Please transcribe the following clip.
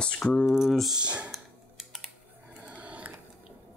Screws.